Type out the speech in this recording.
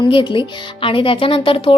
घेतली आणि त्याच्यानंतर.